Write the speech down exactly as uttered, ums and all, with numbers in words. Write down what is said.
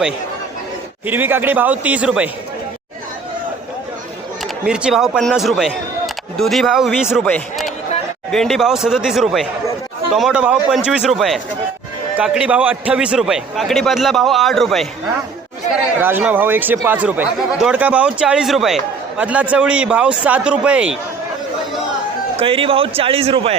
हिरवी काकडी भाव तीस रुपये. मिरची भाव पन्नास रुपये. दुधी भाव वीस रुपये. भेंडी भाव सदतीस रुपये. टोमॅटो भाव पंचवीस रुपये. काकडी भाव अठ्ठावीस रुपये. काकडी बदला भाव आठ रुपये. राजमा भाव एकशे पाच रुपये. दोडका भाव चाळीस रुपये. बदला चवळी भाव सात रुपये. कैरी भाव चाळीस रुपये.